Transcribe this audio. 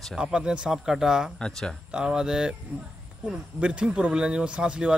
আপনাদের সাপ কাটা, তার বাদে কোন ব্রিথিং প্রবলেম, যেমন শ্বাস নেওয়ার।